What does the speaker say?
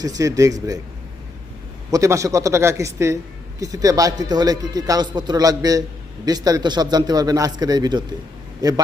CC disc brake. প্রতি মাসে কত টাকা কিস্তি, কিস্তিতে বাইক নিতে হলে কী কী কাগজপত্র লাগবে, বিস্তারিত সব জানতে পারবেন আজকের এই ভিডিওতে। এই।